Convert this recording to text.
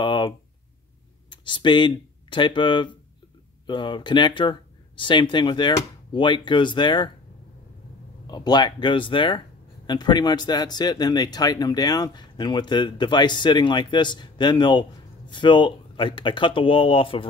spade type of connector. Same thing with there. White goes there, black goes there, and pretty much that's it. Then they tighten them down, and with the device sitting like this, then they'll fill. I cut the wall off of